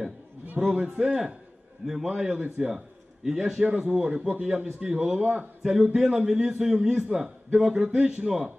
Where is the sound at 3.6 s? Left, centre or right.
Centre.